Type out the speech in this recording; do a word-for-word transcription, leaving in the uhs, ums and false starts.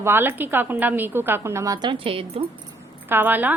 వాళ్ళకి కాకుండా మీకు కాకుండా మాత్రం చేయొద్దు. కావాలా?